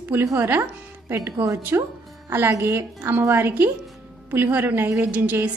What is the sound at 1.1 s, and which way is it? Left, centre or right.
A woman's voice, right.